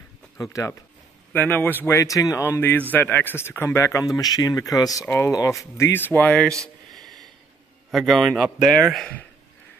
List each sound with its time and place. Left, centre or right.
0.4 s speech: left
1.3 s a man's voice: left
2.0 s speech: left
2.9 s speech: left
4.2 s speech: left
5.0 s speech: left
5.9 s a man's voice: left
6.9 s snort: centre
7.9 s a man's voice: centre